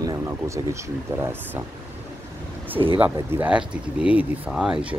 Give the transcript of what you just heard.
È una cosa che ci interessa. Sì, vabbè, divertiti, vedi, fai, cioè.